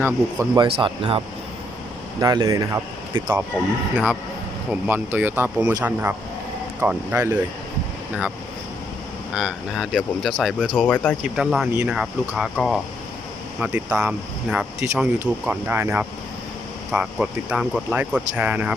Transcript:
นามบุคคลบริษัทนะครับ ได้เลยนะครับ ติดต่อผมนะครับ ผมบอลโตโยต้าโปรโมชั่นนะครับ ก่อนได้เลย นะครับ นะฮะเดี๋ยวผมจะใส่เบอร์โทรไว้ใต้คลิปด้านล่างนี้นะครับ ลูกค้าก็ มาติดตามนะครับที่ช่อง YouTube ก่อนได้นะครับ ฝากกดติดตามกดไลค์กดแชร์นะครับ